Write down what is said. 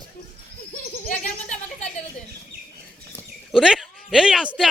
ওরে এই আস্তে।